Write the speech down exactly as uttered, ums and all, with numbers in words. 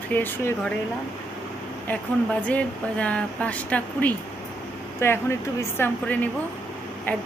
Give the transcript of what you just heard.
Fresh হয়ে ঘরে এলাম। এখন বাজে পাঁচটা কুড়ি। তো এখন একটু বিশ্রাম করে নেব। এক।